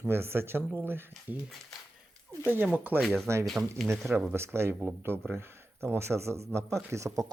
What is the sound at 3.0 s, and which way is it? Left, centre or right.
Speech, centre.